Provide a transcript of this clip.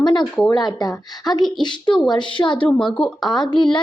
ಅಮ್ಮನ ಗೋಳಾಟ, ಹಾಗೆ ಇಷ್ಟು ವರ್ಷ ಆದರೂ ಮಗು ಆಗಲಿಲ್ಲ.